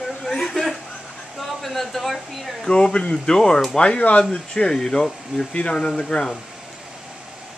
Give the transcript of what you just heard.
Go open the door, Peter. Go open the door. Why are you on the chair? You don't. Your feet aren't on the ground.